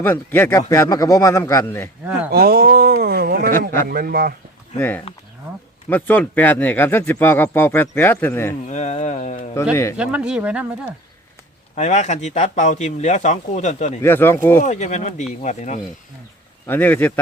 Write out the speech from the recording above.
มันเกียรกับแปดมันก็บ่มานำกันนี่ โอ้ บ่มานำกันแม่นบ่ นี่ มันส้นแปดนี่ คันซั่นสิเป่าก็เป่า 88 เท่านี้ เออ เออ ตัวนี้ เขียนวันที่ไว้นำไปเด้อ ให้ว่าคันสิตัดเป่าทิ่มเหลือสองคู่เท่านั้นตัวนี้ เหลือสองคู่ โอ้ย จะแม่นมันดีงวดนี้เนาะ อันนี้ก็สิ